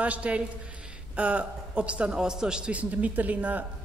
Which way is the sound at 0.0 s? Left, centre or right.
Right.